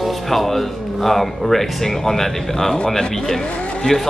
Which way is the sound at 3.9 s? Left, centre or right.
Left.